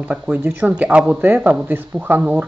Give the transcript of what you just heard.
Такой, девчонки. А вот это вот из пуха норки.